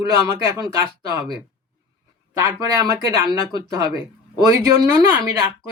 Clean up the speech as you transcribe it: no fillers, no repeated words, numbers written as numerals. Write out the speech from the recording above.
আমাকে এখন কাচতে হবে, তারপরে আমাকে রান্না করতে হবে। ওই জন্য না আমি রাগ।